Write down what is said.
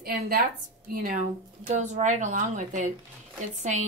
And that's, you know, goes right along with it. It's saying